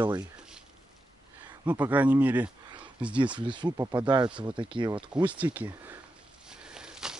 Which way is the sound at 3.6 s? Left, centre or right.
Centre.